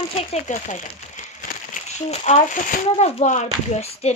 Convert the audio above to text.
Tek tek göstereceğim. Şimdi arkasında da vardı göster.